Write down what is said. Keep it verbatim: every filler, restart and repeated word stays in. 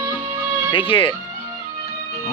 Peki.